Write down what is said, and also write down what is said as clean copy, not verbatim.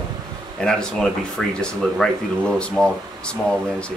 And I just want to be free just to look right through the little small lens here.